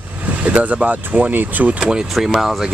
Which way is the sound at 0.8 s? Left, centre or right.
Right.